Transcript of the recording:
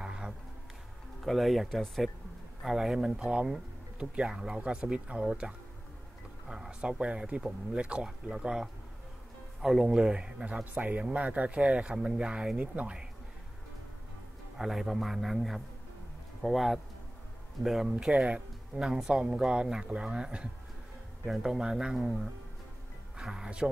ครับ ก็เลยอยากจะเซตอะไรให้มันพร้อมทุกอย่างเราก็สวิตช์เอาจาก ซอฟต์แวร์ที่ผม record แล้วก็ เอาลงเลยนะครับใส่อย่างมากก็แค่คำบรรยายนิดหน่อย อะไรประมาณนั้นครับ เพราะว่า เดิมแค่นั่งซ่อมก็หนักแล้วฮะ ยังต้องมานั่ง หาช่วง